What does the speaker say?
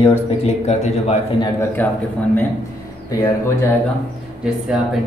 और उस पर क्लिक करते जो वाईफाई नेटवर्क है आपके फ़ोन में पेयर हो जाएगा, जिससे आप।